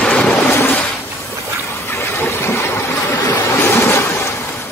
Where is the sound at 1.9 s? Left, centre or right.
Left.